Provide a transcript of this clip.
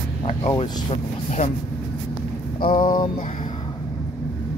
I always struggle with them.